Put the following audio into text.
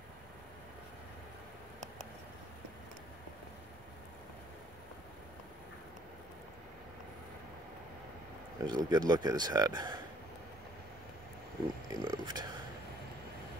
There's a good look at his head. Ooh, he moved.